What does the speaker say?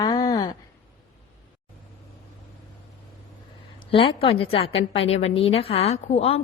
และก่อนจะจากกันไปในวันนี้นะคะครูอ้อม